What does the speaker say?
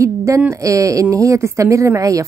جدا ان هي تستمر معايا.